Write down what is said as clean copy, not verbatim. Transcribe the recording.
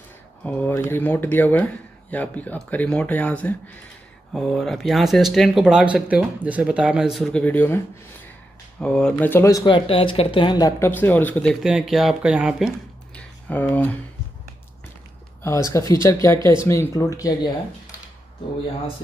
और ये रिमोट दिया हुआ है, ये आपका रिमोट है यहाँ से। और आप यहाँ से स्टैंड को बढ़ा भी सकते हो, जैसे बताया मैं शुरू के वीडियो में। और मैं चलो इसको अटैच करते हैं लैपटॉप से और इसको देखते हैं क्या आपका यहाँ पे इसका फीचर क्या क्या इसमें इंक्लूड किया गया है। तो यहाँ से।